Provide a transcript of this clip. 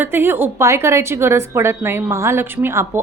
कोणतेही उपाय करायची गरज पडत नाही. महालक्ष्मी.